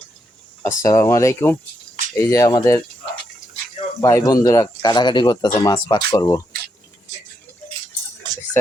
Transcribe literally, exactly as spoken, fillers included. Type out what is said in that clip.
আসসালামু আলাইকুম। এই যে আমাদের ভাই বন্ধুরা কাটাকাটি করতেছে, মাছ পাক করব।